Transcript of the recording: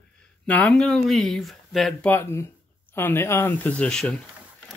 Now I'm going to leave that button on the on position.